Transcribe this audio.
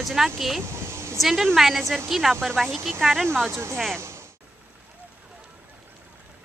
योजना के general manager की लापरवाही के कारण मौजूद है।